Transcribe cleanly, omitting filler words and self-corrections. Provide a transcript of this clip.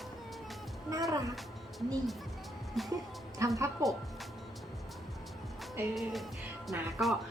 น่ารัก นี่ ทำภาพปก เออนะก็